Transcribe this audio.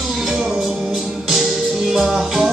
My heart.